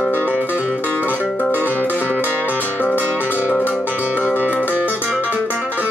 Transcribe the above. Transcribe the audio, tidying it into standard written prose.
(no speech)